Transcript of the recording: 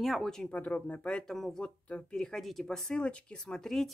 Меня очень подробная, поэтому вот переходите по ссылочке, смотрите.